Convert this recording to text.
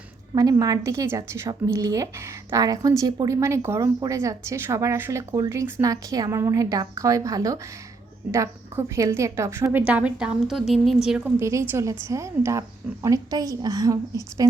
মানে মার দিকেই যাচ্ছে সব মিলিয়ে। তো আর এখন যে পরিমাণে গরম পড়ে যাচ্ছে, সবার আসলে কোল্ড ড্রিঙ্কস না খেয়ে আমার মনে হয় ডাব খাওয়াই ভালো। ডাব খুব হেলদি একটা অপশন। তবে ডাবের দাম তো দিন দিন যেরকম বেড়েই চলেছে, ডাব অনেকটাই এক্সপেন্সিভ।